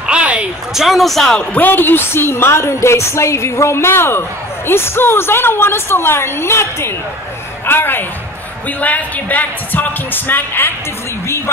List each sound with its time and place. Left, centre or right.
0.0 s a sound: centre
0.7 s a man's voice: centre
1.6 s a woman's voice: left
8.6 s a woman's voice: left